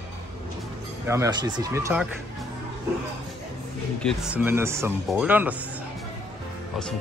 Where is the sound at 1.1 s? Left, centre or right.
Centre.